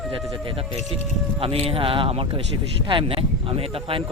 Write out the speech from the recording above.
যেতে যেতে এটা পেয়েছি আমি। আমার বেশি বেশি টাইম নেই, আমি এটা ফাইন।